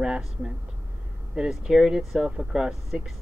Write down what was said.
Harassment that has carried itself across 6